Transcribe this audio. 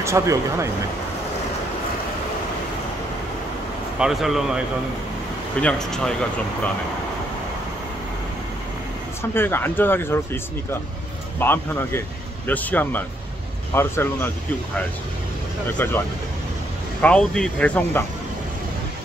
차도 여기 하나 있네. 바르셀로나에서는 그냥 주차하기가 좀 불안해. 삼평이가 안전하게 저렇게 있으니까 마음 편하게 몇 시간만 바르셀로나 느끼고 가야지. 여기까지 왔는데. 가우디 대성당.